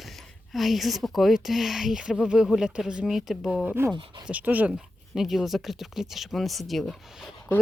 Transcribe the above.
А їх заспокоїти, їх треба вигуляти, розумієте, бо, ну, це ж теж не діло закрити в клітці, щоб вони сиділи. Коли